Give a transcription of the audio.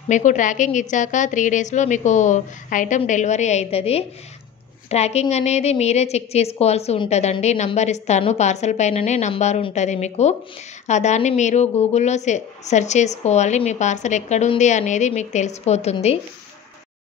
మీకు ట్రాకింగ్ ఇచ్చాక 3 డేస్లో మీకు ఐటెం డెలివరీ అవుతుంది. ట్రాకింగ్ అనేది మీరే చెక్ చేసుకోవాల్సి ఉంటుందండి. నంబర్ ఇస్తాను, పార్సల్ పైననే నంబర్ ఉంటుంది మీకు. దాన్ని మీరు గూగుల్లో సెర్చ్ చేసుకోవాలి. మీ పార్సల్ ఎక్కడుంది అనేది మీకు తెలిసిపోతుంది.